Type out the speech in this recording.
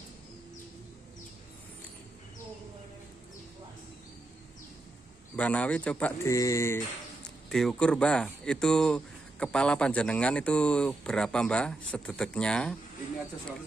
Mbah Nawi coba diukur, Mbah. Itu kepala panjenengan itu berapa, Mbah, sededeknya? Ini aja.